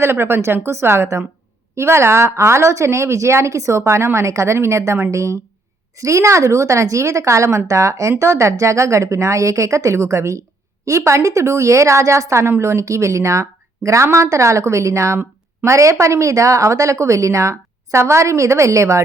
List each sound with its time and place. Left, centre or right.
0.0 s a woman's voice: right